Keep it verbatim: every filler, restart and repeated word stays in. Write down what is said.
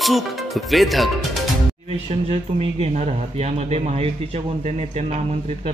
अचूक, वेधक. अधिवेशन जे तुम्ही घेणार आहात, यामध्ये महायुतीच्या कोणत्या नेत्यांना आमंत्रित?